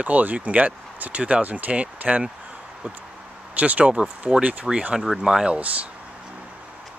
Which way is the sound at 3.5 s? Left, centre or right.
Right.